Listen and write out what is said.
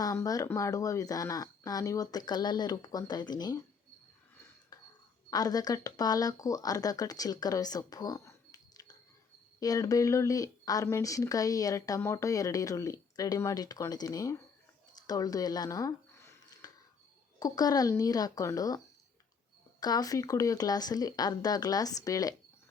ಸಾಂಬಾರು ಮಾಡುವ ವಿಧಾನ. ನಾನಿವತ್ತು ಕಲ್ಲಲ್ಲೇ ರುಬ್ಕೊತಾ ಇದ್ದೀನಿ. ಅರ್ಧ ಕಟ್ಟು ಪಾಲಕ್ಕು, ಅರ್ಧ ಕಟ್ಟು ಚಿಲ್ಕರವೆ ಸೊಪ್ಪು, 2 ಬೆಳ್ಳುಳ್ಳಿ, 6 ಮೆಣಸಿನ್ಕಾಯಿ, 2 ಟೊಮೊಟೊ, 2 ಈರುಳ್ಳಿ ರೆಡಿ ಮಾಡಿ ಇಟ್ಕೊಂಡಿದ್ದೀನಿ ತೊಳೆದು ಎಲ್ಲನೂ. ಕುಕ್ಕರಲ್ಲಿ ನೀರು ಹಾಕ್ಕೊಂಡು ಕಾಫಿ ಕುಡಿಯೋ ಗ್ಲಾಸಲ್ಲಿ ಅರ್ಧ ಗ್ಲಾಸ್ ಬೇಳೆ.